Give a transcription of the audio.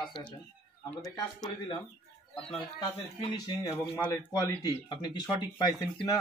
আসেন, আমরা যে কাজ করে দিলাম, আপনার কাজের ফিনিশিং এবং মালের কোয়ালিটি আপনি কি সঠিক পাইছেন কিনা।